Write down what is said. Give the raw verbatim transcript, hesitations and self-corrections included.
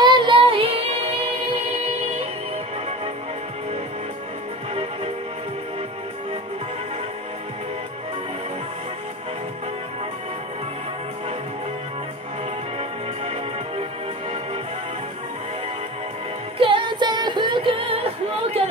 ない。風吹く。